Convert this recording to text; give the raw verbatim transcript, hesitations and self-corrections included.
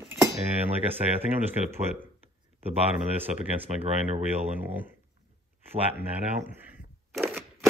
And like I say, I think I'm just gonna put the bottom of this up against my grinder wheel and we'll flatten that out.